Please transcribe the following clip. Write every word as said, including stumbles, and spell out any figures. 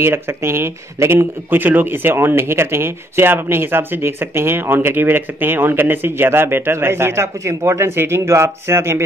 रख सकते हैं, लेकिन कुछ लोग इसे ऑन नहीं करते हैं। तो आप अपने हिसाब से देख सकते हैं, ऑन करके भी रख सकते हैं। ऑन करने से ज़्यादा बेटर रहता है। ये था कुछ इंपॉर्टेंट सेटिंग जो आपके साथ यहाँ पे।